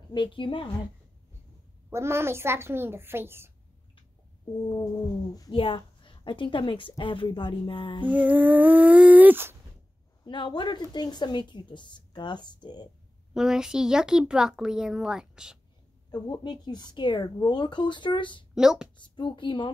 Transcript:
Make you mad? When Mommy slaps me in the face. Ooh, yeah. I think that makes everybody mad. Yes. Now, what are the things that make you disgusted? When I see yucky broccoli in lunch. And what make you scared? Roller coasters? Nope. Spooky monsters?